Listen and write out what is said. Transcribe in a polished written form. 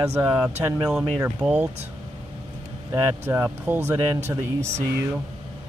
Has a 10 millimeter bolt that pulls it into the ECU.